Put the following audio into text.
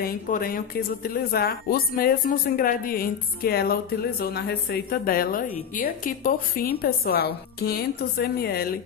Porém eu quis utilizar os mesmos ingredientes que ela utilizou na receita dela aí. E aqui, por fim, pessoal, 500 ml.